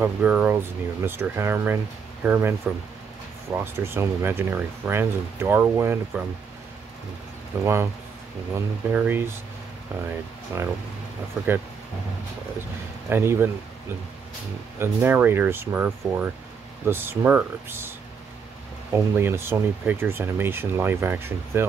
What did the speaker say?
Girls, and you have Mr. Herman from Foster's Home Imaginary Friends, and Darwin from the Wild Thornberrys. I forget, and even a narrator Smurf for the Smurfs, only in a Sony Pictures Animation live action film.